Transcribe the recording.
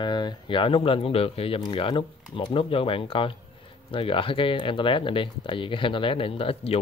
Gỡ nút lên cũng được, thì giờ mình gỡ nút một nút cho các bạn coi. Nó gỡ cái Internet này đi, tại vì cái Internet này chúng ta ít dùng.